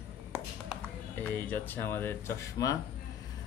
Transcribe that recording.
এই যাচ্ছে আমাদের চশমা।